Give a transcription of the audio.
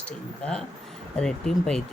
ఇంకా రెట్టింపు.